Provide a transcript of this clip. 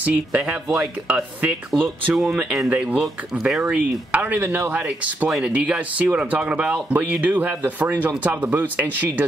They have like a thick look to them, and they look very, I don't even know how to explain it. Do you guys see what I'm talking about? But you do have the fringe on the top of the boots, and she does